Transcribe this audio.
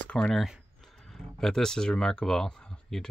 Corner, but this is remarkable.